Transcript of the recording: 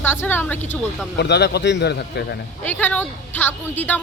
তাছাড়া আমরা কিছু বলতাম না। ওর দাদা কতদিন ধরে থাকতো এখানে? এখানেও ঠাকুর দিদা।